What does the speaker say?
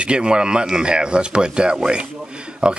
Getting what I'm letting them have. Let's put it that way. Okay.